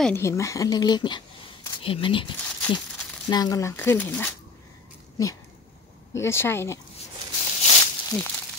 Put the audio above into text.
เห็นไหมอันเล็กๆเนี่ย เห็นไหมนี่นี่นางกำลังขึ้นเห็นปะ เนี่ย นี่ก็ใช่เนี่ย นี่